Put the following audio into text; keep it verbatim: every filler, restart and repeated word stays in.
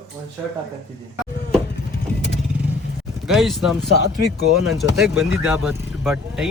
ಒಂದು shirt ಹಾಕಂತಿದ್ದೀನಿ. Guys, ನಮ್ಮ ಸಾತ್ವಿಕ್ಕು ನನ್ನ ಜೊತೆಗೆ ಬಂದಿದ್ದ, but but time.